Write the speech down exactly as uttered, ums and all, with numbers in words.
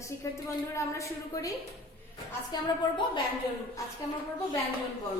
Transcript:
শিক্ষার্থী বন্ধুরা, আমরা শুরু করি। আজকে আমরা পড়বো ব্যঞ্জন আজকে আমরা পড়বো ব্যঞ্জন বর্ণ।